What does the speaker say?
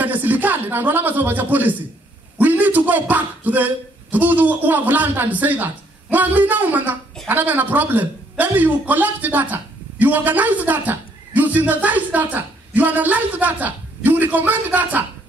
Silikalĩ na andũ ala maseũvasya policy, we need to go back to those who have learned and say that mwamina ũmanya kana vena problem, then you collect data, you organize data, you synthesize data, you analyze data, you recommend data.